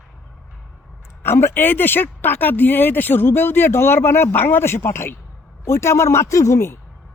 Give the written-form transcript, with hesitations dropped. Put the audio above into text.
আমরা এই দেশের টাকা দিয়ে, এই দেশের রুবেল দিয়ে ডলার বানায় বাংলাদেশে পাঠাই, ওইটা আমার মাতৃভূমি।